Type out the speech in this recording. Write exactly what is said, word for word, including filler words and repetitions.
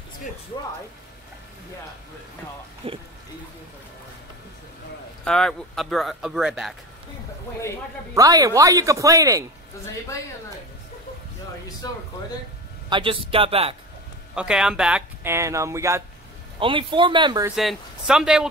It's gonna dry. Yeah, but no. Alright, I'll be, I'll be right back. Wait, Ryan, why are you complaining? Does anybody? Yo, are you still recording? I just got back. Okay, I'm back, and um, we got only four members, and someday we'll.